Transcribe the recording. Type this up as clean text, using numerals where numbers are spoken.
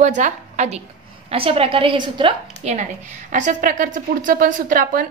वजा अधिक, अशा प्रकारे हे सूत्र येणार आहे. अशाच प्रकारचं पुढचं पण सूत्र आपण.